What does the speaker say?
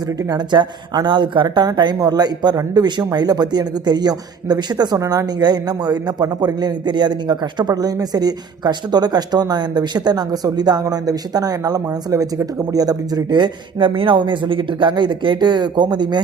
சொல்லிட்டு நினச்சேன். ஆனால் அது கரெக்டான டைம் வரல. இப்போ ரெண்டு விஷயம் மயிலை பற்றி எனக்கு தெரியும். இந்த விஷயத்த சொன்னேன்னா நீங்கள் என்ன என்ன பண்ண போறீங்களே எனக்கு தெரியாது. நீங்கள் கஷ்டப்படலையுமே சரி, கஷ்டத்தோட கஷ்டம், நான் இந்த விஷயத்த நாங்கள் சொல்லி தான் ஆகணும். இந்த விஷயத்த நான் என்னால் மனசில் வச்சுக்கிட்டு இருக்க முடியாது அப்படின்னு சொல்லிட்டு இங்கே மீனாவுமே சொல்லிக்கிட்டு இருக்காங்க. இதை கேட்டு கோமதியுமே.